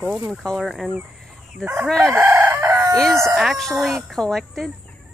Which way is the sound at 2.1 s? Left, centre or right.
Right.